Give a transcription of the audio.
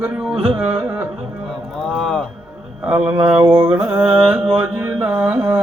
કર્યું છે. હાલના ઓગણા જોજીના.